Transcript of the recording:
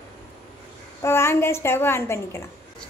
இப்போ வாங்க stove on பண்ணிக்கலாம்.